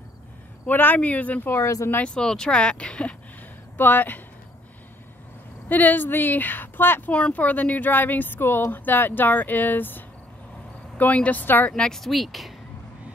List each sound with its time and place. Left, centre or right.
0.7 s speech: left
2.0 s speech: centre
3.7 s speech: left
5.7 s speech: left
11.7 s speech: centre